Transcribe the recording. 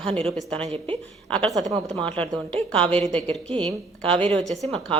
నిరూపిస్తానని చెప్పి అక్కడ సత్యబాబుతో మాట్లాడుతూ ఉంటే కావేరి దగ్గరికి, కావేరి వచ్చేసి మన.